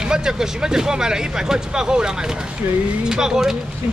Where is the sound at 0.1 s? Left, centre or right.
Centre.